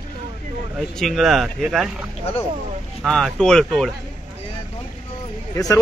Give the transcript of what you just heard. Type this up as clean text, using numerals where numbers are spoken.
चिंगळा. हे काय? हा, टोळ टोळ. हे सर्व.